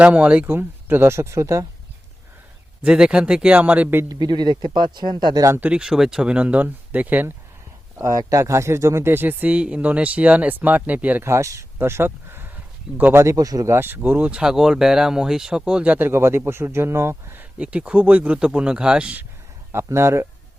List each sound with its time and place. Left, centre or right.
0.0 s speech: centre
0.5 s speech: right
2.8 s speech: centre
4.1 s speech: right
5.5 s speech: right
5.8 s speech: centre; by 7.3 s right
7.9 s speech: right
11.2 s speech: right
11.8 s a sound: right
13.3 s speech: right
13.7 s speech: right
17.6 s speech: centre
19.7 s speech: right